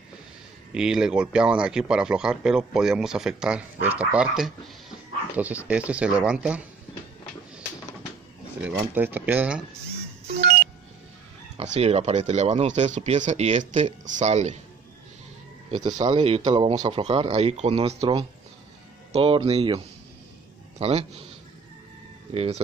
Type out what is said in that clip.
Y le golpeaban aquí para aflojar, pero podíamos afectar esta parte. Entonces este se levanta. Se levanta esta pieza. Así, la pared, levantan ustedes su pieza y este sale. Este sale y ahorita lo vamos a aflojar ahí con nuestro tornillo. ¿Sale?